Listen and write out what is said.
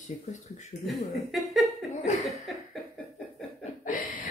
C'est quoi ce truc chelou?